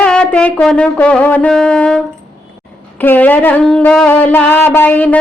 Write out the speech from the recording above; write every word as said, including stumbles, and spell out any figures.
ते कोण कोण. खेळ रंगला बाईन.